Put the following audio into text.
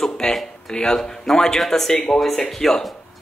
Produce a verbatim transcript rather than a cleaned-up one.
Pé, tá ligado? Não adianta ser igual esse aqui, ó.